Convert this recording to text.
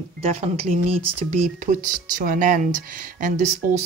definitely needs to be put to an end. And this also